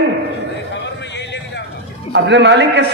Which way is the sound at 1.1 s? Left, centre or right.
Left.